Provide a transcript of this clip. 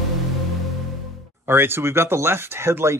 All right, so we've got the left headlight